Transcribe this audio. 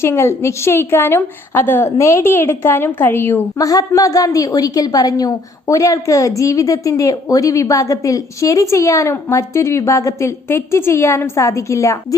ലക്ഷ്യങ്ങൾ നിശ്ചയിക്കാനും അത് നേടിയെടുക്കാനും കഴിയൂ. മഹാത്മാഗാന്ധി ഒരിക്കൽ പറഞ്ഞു, ഒരാൾക്ക് ജീവിതത്തിന്റെ ഒരു വിഭാഗത്തിൽ ശരി ചെയ്യാനും മറ്റൊരു വിഭാഗത്തിൽ തെറ്റ് ചെയ്യാനും സാധിക്കില്ല.